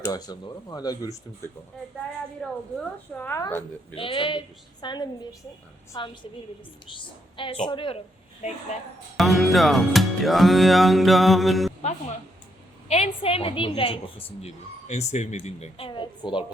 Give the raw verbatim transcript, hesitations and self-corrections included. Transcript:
Arkadaşlarım da var ama hala görüştüğüm pek ama. Evet, Derya bir oldu şu an. Ben de birim, sen de Evet. bir. Sen de mi birsin? Evet. Tamam işte bir biriz. Bir. Evet, Son. soruyorum. Bekle. Young, dumb, young, young, dumb and Bakma. En sevmediğim Bakma deyince renk. bakasım geliyor. En sevmediğin renk. Evet. Bu kadar.